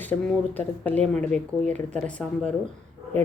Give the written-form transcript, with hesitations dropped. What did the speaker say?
ಮೂರು ಥರದ ಪಲ್ಯ ಮಾಡಬೇಕು, ಎರಡು ಥರ ಸಾಂಬಾರು.